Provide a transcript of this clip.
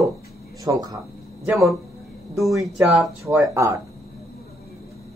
সংখ্যা, যেমন 2, 4, 6, 8।